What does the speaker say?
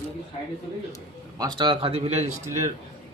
5 টাকা খাদি ভিলেজ স্টিলের।